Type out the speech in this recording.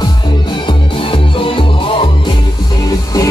終可。